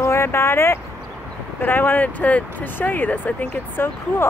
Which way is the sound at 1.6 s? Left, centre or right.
Left.